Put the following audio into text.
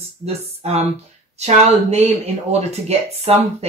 this child name in order to get something.